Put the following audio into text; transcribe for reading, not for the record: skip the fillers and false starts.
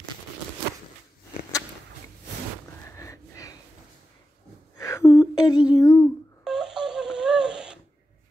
Who are you?